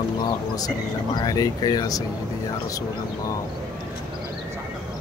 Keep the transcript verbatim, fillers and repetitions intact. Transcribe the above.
الله وسلم عليك يا سيدي يا رسول الله.